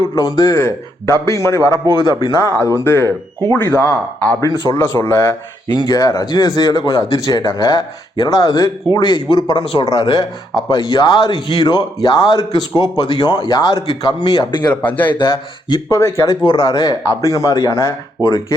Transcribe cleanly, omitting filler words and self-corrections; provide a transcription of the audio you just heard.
வந்து டப்பிங் பண்ணி வரப்போகுது அப்படின்னா அது வந்து கூலி தான் அப்படின்னு சொல்ல சொல்ல இங்கே ரஜினி ரசிகர்களே கொஞ்சம் அதிர்ச்சி ஆகிட்டாங்க. என்னடா அது கூலியை இவர் படம்னு சொல்கிறாரு, அப்போ யார் ஹீரோ, யாருக்கு ஸ்கோப் அதிகம், யாருக்கு கம்மி அப்படிங்கிற பஞ்சாயத்தை இப்போவே கிளப்பி விடுறாரு அப்படிங்கிற மாதிரியான ஒரு.